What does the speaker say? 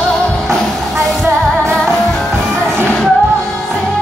알잖아. 아직도.